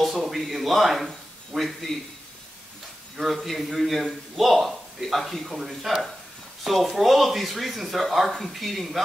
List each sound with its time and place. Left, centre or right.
0.0 s a sound: centre
1.5 s speech: centre
3.2 s speech: centre